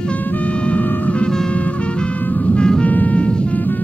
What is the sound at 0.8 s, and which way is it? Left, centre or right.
Music, left.